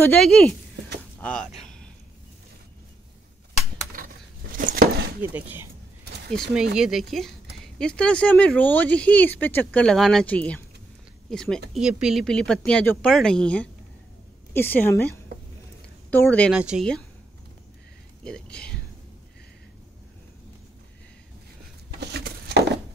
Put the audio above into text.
हो जाएगी। और ये देखिए इसमें, ये देखिए इस तरह से हमें रोज़ ही इस पे चक्कर लगाना चाहिए। इसमें ये पीली पीली पत्तियां जो पड़ रही हैं इससे हमें तोड़ देना चाहिए। ये देखिए।